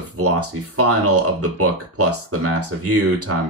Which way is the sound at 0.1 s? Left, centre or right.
Right.